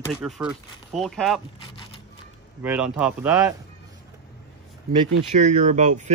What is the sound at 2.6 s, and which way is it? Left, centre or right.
Speech, centre.